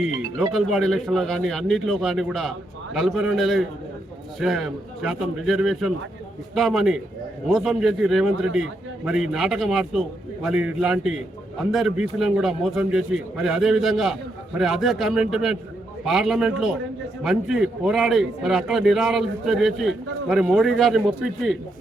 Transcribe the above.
ఈ local body ఎలక్షన్లో కానీ అన్నింటిలో కానీ కూడా 42% రిజర్వేషన్ ఇస్తామని మోసం చేసి రేవంత్ రెడ్డి మరి నాటకం ఆడుతూ మరి ఇలాంటి అందరి బీసీలను కూడా మోసం చేసి మరి అదేవిధంగా మరి అదే కమిట్మెంట్ పార్లమెంట్లో మంచి పోరాడి మరి అక్కడ నిరాహార దీక్ష చేసి మరి మోడీ గారిని ఒప్పించి.